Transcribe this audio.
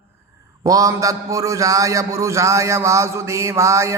ஓம் தத்புருஷாய புருஷாய வாசுதேவாய.